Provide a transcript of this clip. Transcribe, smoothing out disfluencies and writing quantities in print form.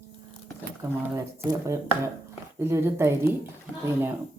ചക്കമാവ് അരച്ച് അപ്പോൾ ഇതിലൊരു തരി പിന്നെ.